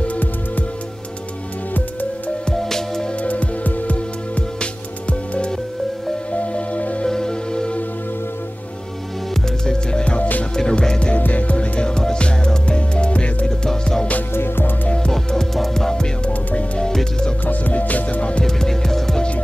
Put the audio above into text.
96 in the house and I'm finna rat that neck, 100 L on the side of me. Pass me the blunt so I can get crunk and fuck up on my memory. Bitches are constantly testing my pimpin' and asking what you.